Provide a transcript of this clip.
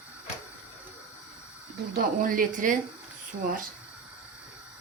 Burada 10 litre su var.